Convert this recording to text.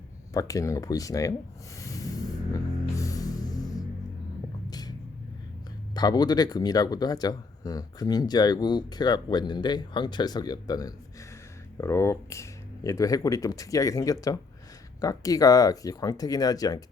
박혀 있는 거 보이시나요? 이렇게. 바보들의 금이라고도 하죠. 금인지 알고 캐갖고 했는데 황철석이었다는. 요렇게 얘도 해골이 좀 특이하게 생겼죠. 깎기가 광택이 나지 않기.